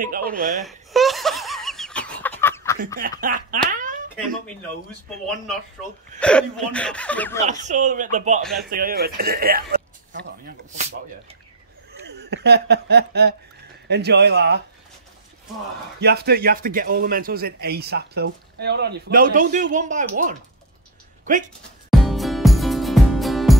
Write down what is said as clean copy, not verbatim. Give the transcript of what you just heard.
Think that would work. Came up my nose, but one nostril. Only one nostril, bro. I saw them at the bottom, next thing I hear went. Hold on, you haven't got the fucking bottle yet. Enjoy that. You have to get all the Mentos in ASAP though. Hey, hold on, you forgot this. No, don't do it one by one. Quick.